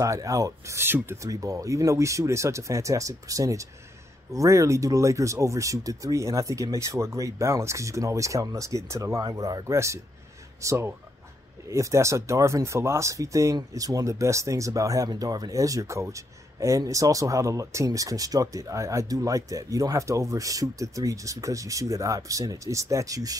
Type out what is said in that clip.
Out shoot the three ball. Even though we shoot at such a fantastic percentage, rarely do the Lakers overshoot the three, and I think it makes for a great balance because you can always count on us getting to the line with our aggression. So if that's a Darvin philosophy thing, it's one of the best things about having Darvin as your coach. And it's also how the team is constructed. I do like that. You don't have to overshoot the three just because you shoot at a high percentage. It's that you